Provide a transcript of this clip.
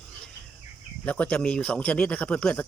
แล้วก็จะมีอยู่ 2 ชนิดนะครับเพื่อนๆ